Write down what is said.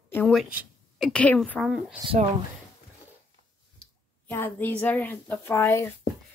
In which it came from. So yeah, these are the five.